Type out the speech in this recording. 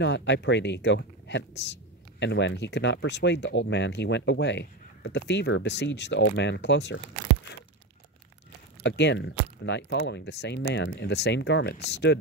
Not, I pray thee, go hence. And when he could not persuade the old man, he went away. But the fever besieged the old man closer. Again, the night following, the same man in the same garments stood.